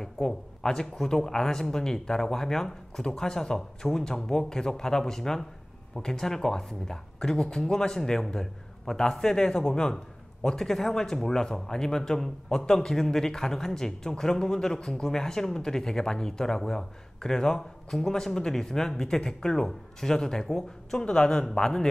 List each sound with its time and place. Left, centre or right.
0.0 s speech: centre